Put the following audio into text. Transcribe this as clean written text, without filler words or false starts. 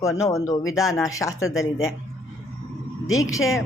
ಅನ್ನೋ ಒಂದು ವಿಧಾನ ಶಾಸ್ತ್ರದಲ್ಲಿದೆ. ದೀಕ್ಷೆ.